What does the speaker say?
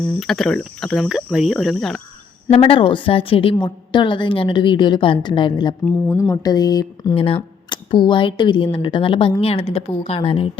അത്രേ ഉള്ളൂ. അപ്പോൾ നമുക്ക് വഴി ഓരോന്ന് കാണാം. നമ്മുടെ റോസാ ചെടി മൊട്ടുള്ളത് ഞാനൊരു വീഡിയോയിൽ പറഞ്ഞിട്ടുണ്ടായിരുന്നില്ല. അപ്പം 3 മൊട്ട ദേ ഇങ്ങനെ പൂവായിട്ട് വിരിയുന്നുണ്ട് കേട്ടോ. നല്ല ഭംഗിയാണ് ഇതിന്റെ പൂ കാണാനായിട്ട്.